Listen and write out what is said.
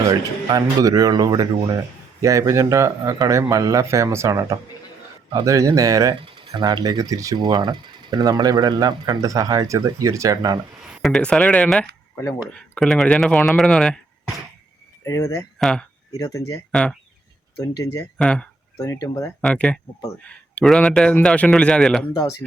കഴിച്ചു. 50 രൂപയുള്ളൂ ഇവിടെ ഒരു ഊണിന്. ഈ അയ്യപ്പച്ചന്റെ കടയും നല്ല ഫേമസ് ആണ് കേട്ടോ. അത് കഴിഞ്ഞ് നേരെ നാട്ടിലേക്ക് തിരിച്ചു പോവുകയാണ്. പിന്നെ നമ്മളിവിടെ എല്ലാം കണ്ട് സഹായിച്ചത് ഈ ഒരു ചേട്ടനാണ്. ഉണ്ട്. സ്ഥലം എവിടെയാ? കൊല്ലംകോട്. കൊല്ലംകോട്. ചേട്ടന്റെ ഫോൺ നമ്പർ എന്ന് പറഞ്ഞേ. 70 25 95 99 30. ഇവിടെ വന്നിട്ട് എന്താവശ്യം വിളിച്ചാൽ മതിയല്ലോ. എന്താവശ്യം.